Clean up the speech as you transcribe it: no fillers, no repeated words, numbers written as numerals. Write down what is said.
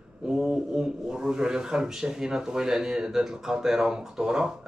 والرجوع للخلف بشاحنه طويلة يعني ذات القاطره ومقطوره.